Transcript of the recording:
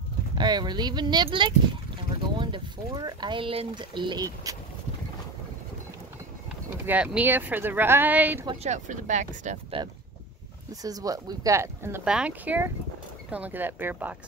All right, we're leaving Niblick and we're going to Four Island Lake. We've got Mia for the ride. Watch out for the back stuff, Beb. This is what we've got in the back here. Don't look at that beer box.